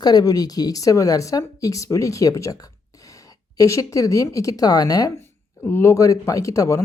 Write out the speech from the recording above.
Kare bölü 2'yi x'e bölersem x bölü 2 yapacak. Eşittir diyeyim, 2 tane logaritma 2 tabanında.